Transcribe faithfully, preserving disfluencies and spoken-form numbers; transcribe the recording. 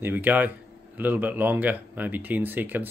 There we go, a little bit longer, maybe ten seconds.